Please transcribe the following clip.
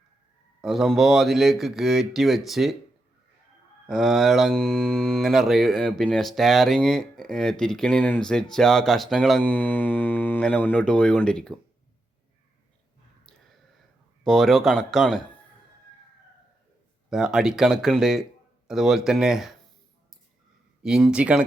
ആ സംഭവം അതിലേക്ക് കയറ്റി വെച്ച് അയാളങ്ങനെ പിന്നെ സ്റ്റയറിങ് തിരിക്കണതിനനുസരിച്ച് ആ കഷ്ണങ്ങളങ്ങനെ മുന്നോട്ട് പോയിക്കൊണ്ടിരിക്കും. അപ്പോൾ ഓരോ കണക്കാണ്, അടിക്കണക്കുണ്ട്, അതുപോലെ തന്നെ ഇഞ്ചി കണക്ക്.